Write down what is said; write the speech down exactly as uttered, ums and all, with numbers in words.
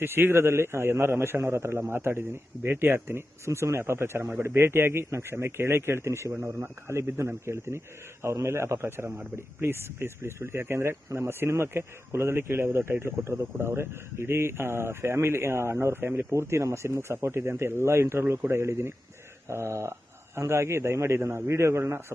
ಶೀಘ್ರದಲ್ಲಿ N R Ramesh ಅಣ್ಣವ್ರ ಹತ್ರ ಎಲ್ಲ ಮಾತಾಡಿದ್ದೀನಿ, ಭೇಟಿ ಆಗ್ತೀನಿ. ಸುಮ್ಮ ಸುಮ್ಮನೆ ಅಪಪ್ರಚಾರ ಮಾಡಬೇಡಿ. ಭೇಟಿಯಾಗಿ ನಾನು ಕ್ಷಮೆ ಕೇಳೇ ಕೇಳ್ತೀನಿ ಶಿವಣ್ಣವ್ರನ್ನ, ಖಾಲಿ ಬಿದ್ದು ನಾನು ಕೇಳ್ತೀನಿ. ಅವ್ರ ಮೇಲೆ ಅಪಪ್ರಚಾರ ಮಾಡಬೇಡಿ, please please please please. ಯಾಕೆಂದರೆ ನಮ್ಮ ಸಿನಿಮಾಕ್ಕೆ ಕುಲದಲ್ಲಿ ಕೀಳು ಯಾವುದೋ ಟೈಟ್ಲ್ ಕೊಟ್ಟಿರೋದು ಕೂಡ ಅವರೇ. ಇಡೀ ಫ್ಯಾಮಿಲಿ, ಅಣ್ಣವ್ರ ಫ್ಯಾಮಿಲಿ ಪೂರ್ತಿ ನಮ್ಮ ಸಿನಿಮಾಕ್ಕೆ ಸಪೋರ್ಟ್ ಇದೆ ಅಂತ ಎಲ್ಲ ಇಂಟರ್ವ್ಯೂ ಕೂಡ ಹೇಳಿದ್ದೀನಿ. ಆ, ಹಂಗಾಗಿ ದಯಮಾಡಿ ಇದನ್ನು ವೀಡಿಯೋಗಳನ್ನ.